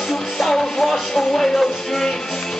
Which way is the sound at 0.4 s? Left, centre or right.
Centre.